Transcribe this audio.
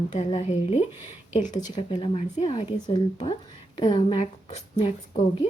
ಅಂತೆಲ್ಲ ಹೇಳಿ health checkup ಎಲ್ಲ ಮಾಡಿಸಿ, ಹಾಗೆ ಸ್ವಲ್ಪ ಮ್ಯಾಕ್ಸ್ಗೆ ಹೋಗಿ.